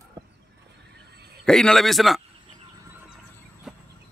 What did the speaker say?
கை நல்லா வீசணும்.